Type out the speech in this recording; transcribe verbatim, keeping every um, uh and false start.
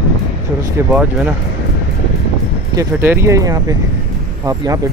फिर उसके बाद जो है ना कैफेटेरिया है यहाँ पे, आप यहाँ पे।